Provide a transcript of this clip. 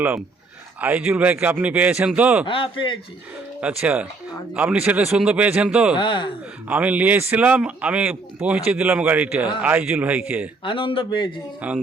আইজুল ভাইকে আপনি পেয়েছেন তো? হ্যাঁ, পেয়েছি। আচ্ছা, আপনি সেটা শুনতে পেয়েছেন তো? হ্যাঁ। আমি নিয়ে এসেছিলাম, আমি পৌঁছে দিলাম গাড়িটা আইজুল ভাইকে। আনন্দ পেয়েছি।